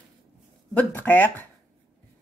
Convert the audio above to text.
بالدقيق.